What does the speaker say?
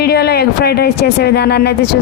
వీడియోలో egg fried rice చేసే విధానాన్ని అయితే.